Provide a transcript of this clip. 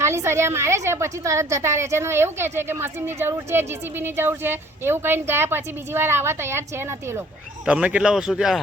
ખાલી સરિયા મારે છે, પછી તરત જતા રહે છે અને એવું કહે છે કે મશીનની જરૂર છે, જેસીબીની જરૂર છે, એવું કહીને ગયા પછી બીજી વાર આવવા તૈયાર છે નથી એ લોકો. તમને કેટલા વર્ષોથી આ?